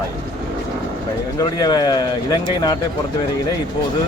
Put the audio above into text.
எங்களுடைய இலங்கை நாட்டை பொறுத்தவரையிலே இப்போது